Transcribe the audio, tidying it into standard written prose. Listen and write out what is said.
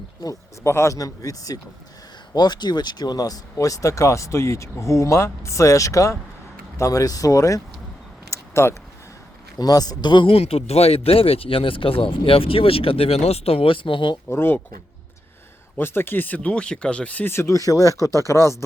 Ну, з багажним відсіком. У автівочки у нас ось така стоїть гума, цешка, там ресори. Так, у нас двигун тут 2,9, я не сказав, і автівочка 98-го року. Ось такі сідухи, каже, всі сідухи легко так раз,